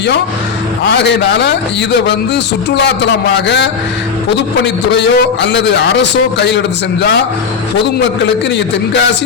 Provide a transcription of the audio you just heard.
ஆகையினால இதை வந்து சுற்றுலாத்தலமாக பொதுப்பணித்துறையோ அல்லது அரசோ கையில் எடுத்து செஞ்சால் பொதுமக்களுக்கு நீங்கள் தென்காசி.